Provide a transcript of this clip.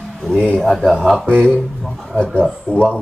Ini ada HP, ada uang.